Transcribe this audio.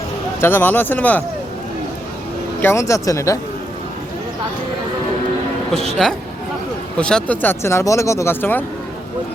চাচা ভালো আছেন বা? কেমন চাচ্ছেন এটা? হ্যাঁ, 75 চাচ্ছেন। আর বলে কত কাস্টমার?